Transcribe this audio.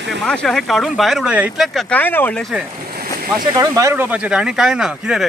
ते मातशें अशें काडून भायर उडया, इतलें कांय ना व्हडलेशें, मातशें काडून भायर उडोवपाचें तें आनी कांय ना. कितें रे?